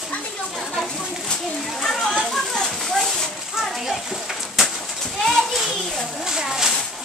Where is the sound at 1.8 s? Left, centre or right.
Centre.